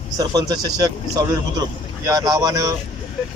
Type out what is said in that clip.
सरपंच चषक सावनेर बुद्रुक या नावानं.